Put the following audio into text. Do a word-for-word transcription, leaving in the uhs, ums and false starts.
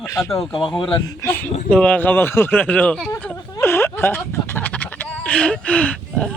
Ato, kamakuran. Ito mga kamakuran, no.